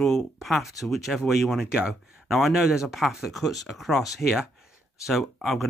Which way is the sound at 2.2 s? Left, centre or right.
Centre.